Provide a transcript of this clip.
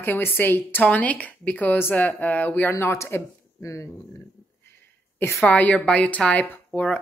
Can we say tonic, because we are not a fire biotype or